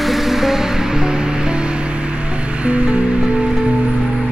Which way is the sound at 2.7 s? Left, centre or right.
Right.